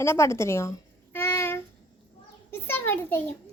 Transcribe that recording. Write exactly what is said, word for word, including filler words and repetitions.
என்ன பாட்டு தெரியும்? விசா பாட்டு தெரியும்.